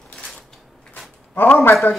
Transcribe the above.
Oh, mwen.